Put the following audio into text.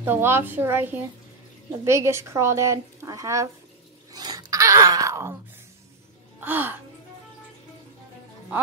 The lobster right here. The biggest crawdad I have. Ow! Ah.